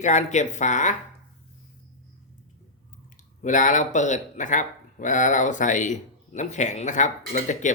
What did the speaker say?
การเก็บฝา เวลาเราเปิดนะครับ เวลาเราใส่น้ำแข็งนะครับ เราจะเก็บ